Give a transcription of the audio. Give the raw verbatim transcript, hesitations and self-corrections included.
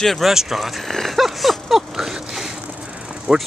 Shit restaurant. What's